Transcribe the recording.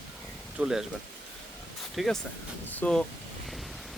চলে আসবেন, ঠিক আছে? সো।